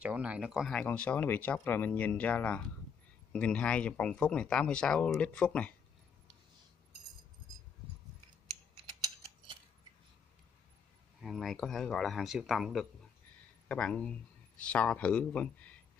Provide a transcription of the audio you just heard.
Chỗ này nó có hai con số nó bị chóc rồi, mình nhìn ra là 1200 vòng phút này, 8,6 lít phút này. Hàng này có thể gọi là hàng siêu tầm cũng được. Các bạn so thử với.